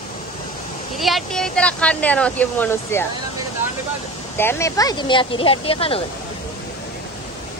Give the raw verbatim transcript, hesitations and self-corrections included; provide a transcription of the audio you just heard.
කිරි හට්ටිය විතරක් කන්න යනවා කියපු මනුස්සයා. මේක දාන්න එපාද? දැන් එපා. ඉතින් මෙයා කිරි හට්ටිය කනවා.